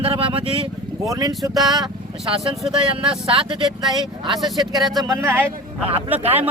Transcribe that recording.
संदर्भामध्ये गव्हर्नमेंट सुद्धा, शासन सुद्धा यांना साथ देत नाही असं शेतकऱ्याचं म्हणणं आहे. आपलं काय?